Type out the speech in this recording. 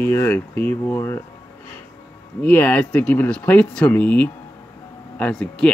Here and Kleavor. Yeah, it's they're giving this place to me as a gift.